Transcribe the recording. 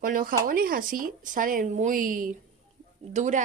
Con los jabones así salen muy dura.